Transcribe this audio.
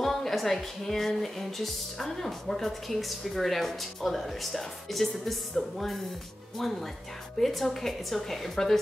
Long as I can and just, I don't know, work out the kinks, figure it out, all the other stuff. It's just that this is the one letdown. But it's okay, it's okay. Your brother's